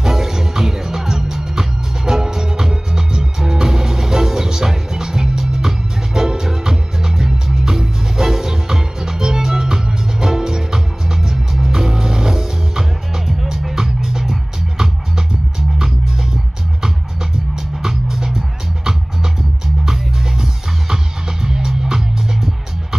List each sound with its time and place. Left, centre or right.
0.0 s music: centre
16.8 s music: centre
19.8 s music: centre